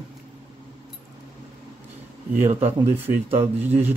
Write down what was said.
E ela tá com defeito, tá desligada.